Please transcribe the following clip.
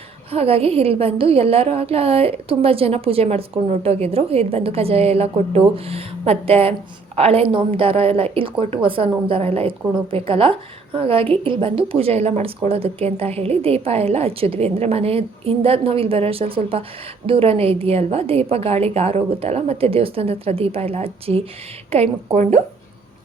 ಹಾಗಾಗಿ ಇಲ್ಲಿ ಬಂದು ಎಲ್ಲರೂ ಆಗಲೇ ತುಂಬ ಜನ ಪೂಜೆ ಮಾಡಿಸ್ಕೊಂಡು ಹೊರ್ಟೋಗಿದ್ರು. ಇದು ಬಂದು ಕಜ್ಜಾಯ ಎಲ್ಲ ಕೊಟ್ಟು ಮತ್ತು ಹಳೆ ನೋಮ್ ದಾರ ಎಲ್ಲ ಇಲ್ಲಿ ಕೊಟ್ಟು ಹೊಸ ನೋಮ್ ದಾರ ಎಲ್ಲ ಎತ್ಕೊಂಡು ಹೋಗ್ಬೇಕಲ್ಲ, ಹಾಗಾಗಿ ಇಲ್ಲಿ ಬಂದು ಪೂಜೆ ಎಲ್ಲ ಮಾಡಿಸ್ಕೊಳ್ಳೋದಕ್ಕೆ ಅಂತ ಹೇಳಿ ದೀಪ ಎಲ್ಲ ಹಚ್ಚಿದ್ವಿ. ಅಂದರೆ ಮನೆಯಿಂದ ನಾವು ಇಲ್ಲಿ ಬರೋಷ್ಟ್ರಲ್ಲಿ ಸ್ವಲ್ಪ ದೂರನೇ ಇದೆಯಲ್ವ, ದೀಪ ಗಾಳಿಗೆ ಆರೋಗುತ್ತಲ್ಲ, ಮತ್ತು ದೇವಸ್ಥಾನದ ಹತ್ರ ದೀಪ ಎಲ್ಲ ಹಚ್ಚಿ ಕೈ ಮುಕ್ಕೊಂಡು.